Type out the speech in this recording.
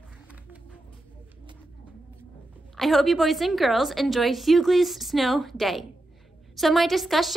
I hope you boys and girls enjoyed Hugley's Snow Day. So my discussion